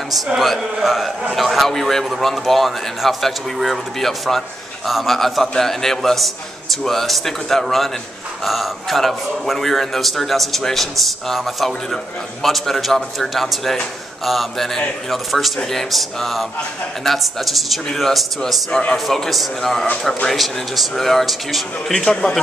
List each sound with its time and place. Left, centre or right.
0.4 s a man's voice: centre
18.7 s speech: centre
19.0 s a man's voice: centre